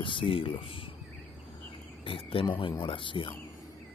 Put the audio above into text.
Siglos. Estemos en oración.